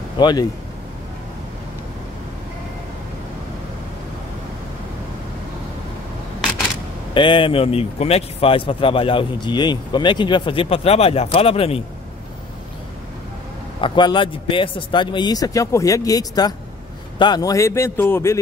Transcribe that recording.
Olha aí. É, meu amigo, como é que faz pra trabalhar hoje em dia, hein? Como é que a gente vai fazer pra trabalhar? Fala pra mim. A qualidade de peças tá de... E isso aqui é uma correia Gates, tá? Tá, não arrebentou, beleza.